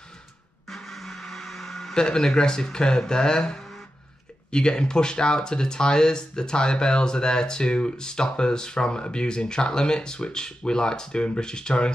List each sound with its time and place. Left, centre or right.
0.7 s music: centre
2.0 s speech: centre